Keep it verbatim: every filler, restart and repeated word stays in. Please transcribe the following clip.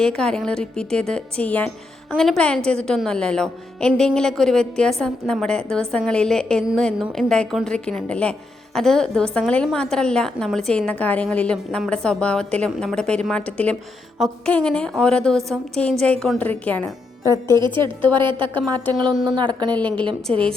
കാര്യങ്ങൾ റിപ്പീറ്റ് ചെയ്ത് ചെയ്യാൻ അങ്ങനെ പ്ലാൻ ചെയ്തിട്ടൊന്നുമല്ലല്ലോ. എന്തെങ്കിലുമൊക്കെ ഒരു വ്യത്യാസം നമ്മുടെ ദിവസങ്ങളിൽ എന്നും എന്നും ഉണ്ടായിക്കൊണ്ടിരിക്കുന്നുണ്ടല്ലേ. അത് ദിവസങ്ങളിൽ മാത്രമല്ല, നമ്മൾ ചെയ്യുന്ന കാര്യങ്ങളിലും നമ്മുടെ സ്വഭാവത്തിലും നമ്മുടെ പെരുമാറ്റത്തിലും ഒക്കെ ഇങ്ങനെ ഓരോ ദിവസവും ചേഞ്ച് ആയിക്കൊണ്ടിരിക്കുകയാണ്. പ്രത്യേകിച്ച് എടുത്തു പറയത്തക്ക മാറ്റങ്ങളൊന്നും നടക്കണില്ലെങ്കിലും ചെറിയ